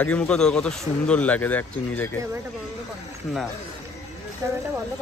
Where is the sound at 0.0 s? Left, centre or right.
Centre.